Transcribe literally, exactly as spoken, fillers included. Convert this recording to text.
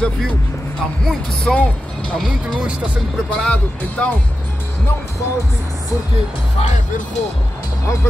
Já viu, há muito som, há muito luz, está sendo preparado. Então, não falte, porque vai haver fogo. Vamos.